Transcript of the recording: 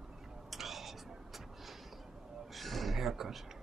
Should have a haircut.